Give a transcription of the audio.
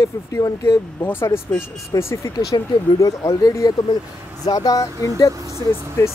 51 के बहुत सारे स्पेसिफिकेशन के वीडियोज़ ऑलरेडी है, तो मैं ज़्यादा इन डेप्थ।